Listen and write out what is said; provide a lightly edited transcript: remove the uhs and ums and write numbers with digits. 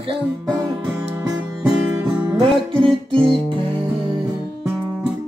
Gente me critique.